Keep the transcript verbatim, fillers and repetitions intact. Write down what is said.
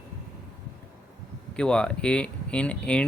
किंवा ए इन.